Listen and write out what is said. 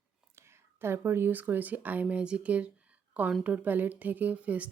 তারপর ইউজ করেছি আই ম্যাজিকের কন্ট্যুর প্যালেট থেকে ফেস।